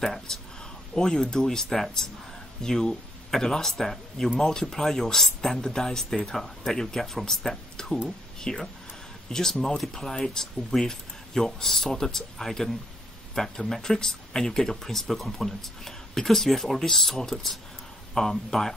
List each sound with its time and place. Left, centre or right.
0.0 s speech: centre